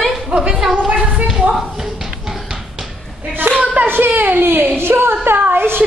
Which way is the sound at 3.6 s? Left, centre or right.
Right.